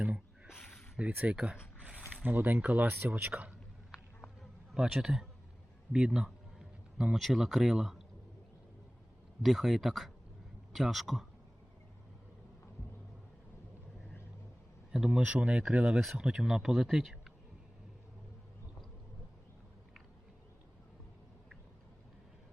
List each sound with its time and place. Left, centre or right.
0.9 s speech: right
2.0 s a sound: centre
2.2 s speech: right
4.7 s speech: centre
9.4 s speech: centre
14.9 s speech: centre